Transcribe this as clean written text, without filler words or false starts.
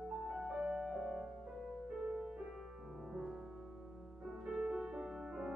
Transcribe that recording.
(no speech)